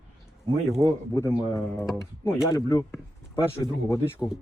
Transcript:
Ми його будемо. Ну, я люблю першу і другу водичку.